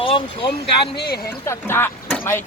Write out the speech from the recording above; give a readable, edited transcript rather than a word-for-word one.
องชมกันพี่เห็นจัดจะไม่